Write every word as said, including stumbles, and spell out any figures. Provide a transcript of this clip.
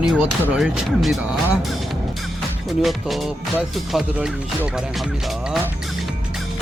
토니워터를 채웁니다. 토니워터 price card를 임시로 발행합니다.